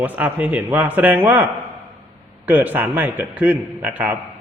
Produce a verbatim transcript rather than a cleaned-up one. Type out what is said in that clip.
Close up ให้เห็นว่าแสดงว่า เกิดสารใหม่เกิดขึ้นนะครับ